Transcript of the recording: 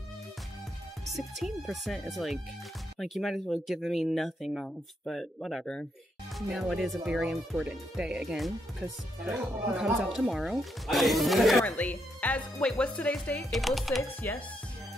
16% is like you might as well give me nothing off, but whatever. Now it is a very important day again, because it comes out tomorrow. Currently, as, wait, what's today's date? April 6th, yes.